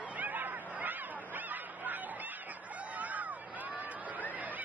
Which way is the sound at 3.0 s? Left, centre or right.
Right.